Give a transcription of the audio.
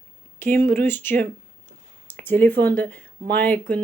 Kim ruscha telefonda may kuni.